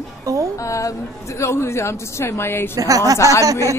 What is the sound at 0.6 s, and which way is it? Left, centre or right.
A woman's voice, left.